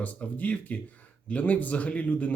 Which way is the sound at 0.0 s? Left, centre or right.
Left.